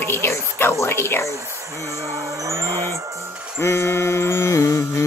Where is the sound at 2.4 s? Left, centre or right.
Right.